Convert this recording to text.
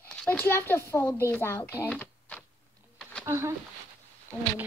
But you have to fold these out, okay? Uh-huh. And then